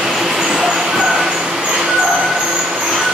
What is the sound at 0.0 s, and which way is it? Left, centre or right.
Vehicle, centre.